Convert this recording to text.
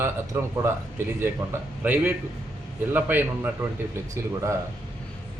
మాత్రం కూడా తెలియజేయకుండా ప్రైవేటు ఇళ్లపైన ఉన్నటువంటి ఫ్లెక్సీలు కూడా.